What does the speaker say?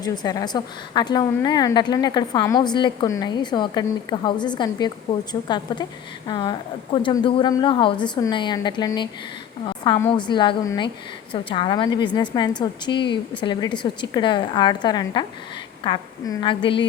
చూసారా? సో అట్లా ఉన్నాయి. అండ్ అట్లనే అక్కడ ఫామ్ హౌస్ లెక్క ఉన్నాయి. సో అక్కడ మీకు హౌసెస్ కనిపించకపోవచ్చు, కాకపోతే కొంచెం దూరంలో హౌసెస్ ఉన్నాయి. అండ్ అట్లనే ఫామ్ హౌస్ లాగా ఉన్నాయి. సో చాలామంది బిజినెస్ మ్యాన్స్ వచ్చి, సెలబ్రిటీస్ వచ్చి ఇక్కడ ఆడతారంట. నాకు తెలియదు.